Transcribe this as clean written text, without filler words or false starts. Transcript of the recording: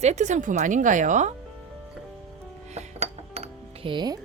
세트 상품 아닌가요? 이렇게.